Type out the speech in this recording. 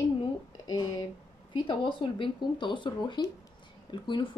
انه في تواصل بينكم، تواصل روحي. ال Queen of.